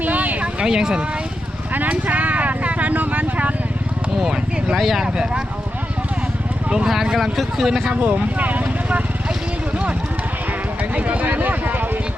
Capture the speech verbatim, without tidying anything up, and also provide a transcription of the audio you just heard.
เอาอย่างสั่น อันนั้นชาชานมอัญชัน โอ้ยหลายอย่างเถอะ โรงทานกำลังคึกคืนนะครับผม ไอดีอยู่นู่น ไอดีอยู่นู่น